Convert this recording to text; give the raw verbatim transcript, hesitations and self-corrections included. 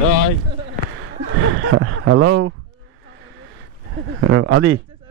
Hi. Hello. Uh, Ali.